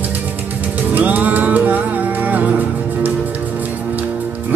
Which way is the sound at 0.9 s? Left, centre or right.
Right.